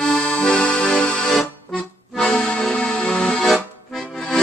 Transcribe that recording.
(no speech)